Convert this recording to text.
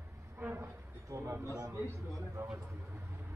И то надо заново создавать.